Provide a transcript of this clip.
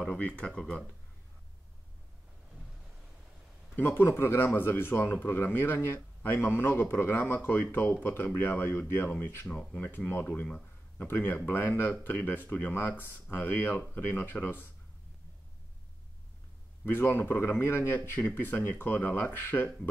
Vi kako god. Ima puno programa za vizualno programiranje, a ima mnogo programa koji to upotrebljavaju djelomično u nekim modulima. Na primjer Blender, 3D Studio Max, Unreal, Rhinoceros. Vizualno programiranje čini pisanje koda lakše,